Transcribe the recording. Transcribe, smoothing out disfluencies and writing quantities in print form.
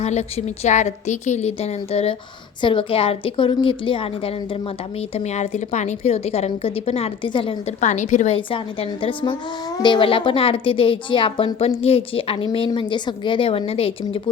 महालक्ष्मीची आरती केली. त्यानंतर सर्व काही आरती करून घेतली आणि त्यानंतर मग आता मी इथं आरतीला पाणी फिरवते, कारण कधी पण आरती झाल्यानंतर पाणी फिरवायचं आणि त्यानंतरच मग देवाला पण आरती द्यायची, आपण पण घ्यायची आणि मेन म्हणजे सगळ्या देवांना द्यायची, म्हणजे.